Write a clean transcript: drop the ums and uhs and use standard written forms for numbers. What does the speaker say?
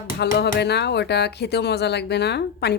ভালো হবে না, ওটা খেতেও মজা লাগবে না। পানি।